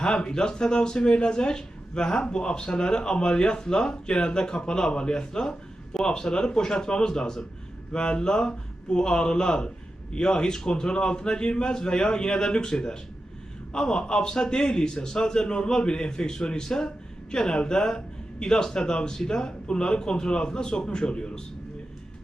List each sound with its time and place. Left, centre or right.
0.0 s speech: left